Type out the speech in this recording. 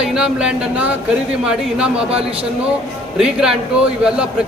ಇನಾಮ್ ಲ್ಯಾಂಡನ್ನು ಖರೀದಿ ಮಾಡಿ ಇನಾಮ್ ಅಬಾಲಿಷನ್ನು, ರೀಗ್ರಾಂಟು ಇವೆಲ್ಲ.